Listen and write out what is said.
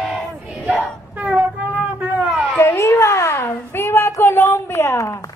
¡Viva Colombia! ¡Que viva! ¡Viva Colombia!